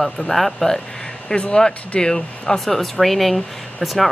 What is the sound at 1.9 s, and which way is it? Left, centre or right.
Speech, centre.